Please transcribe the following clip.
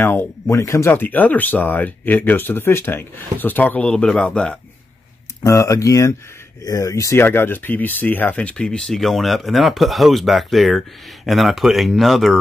Now, when it comes out the other side, it goes to the fish tank. So let's talk a little bit about that. Again, you see I got just PVC, half-inch PVC going up, and then I put hose back there, and then I put another